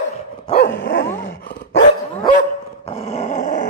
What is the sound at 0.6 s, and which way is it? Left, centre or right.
Dog, left.